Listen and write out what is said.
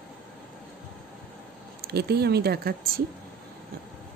এতেই আমি দেখাচ্ছি।